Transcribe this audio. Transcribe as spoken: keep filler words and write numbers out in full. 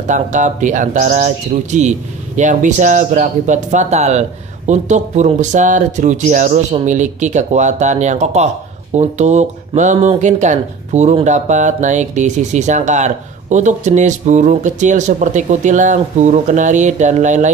Tertangkap di antara jeruji yang bisa berakibat fatal. Untuk burung besar, jeruji harus memiliki kekuatan yang kokoh untuk memungkinkan burung dapat naik di sisi sangkar. Untuk jenis burung kecil seperti kutilang, burung kenari, dan lain-lain.